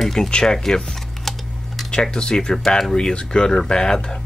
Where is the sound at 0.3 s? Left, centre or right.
Centre.